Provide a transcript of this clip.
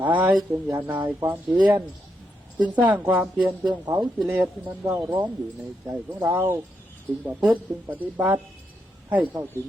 ลายจงอย่านายความเพียร จึงสร้างความเพียรเครื่องเผากิเลสที่มันเร่าร้อนอยู่ในใจของเราจึงประพฤติจึงปฏิบัติ ให้เข้าถึง